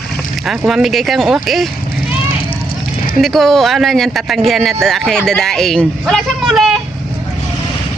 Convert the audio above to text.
Ah, kumamigay kang uwak eh. Hindi ko ano niyan tatanggihan at aking dadaing. Wala siyang muli.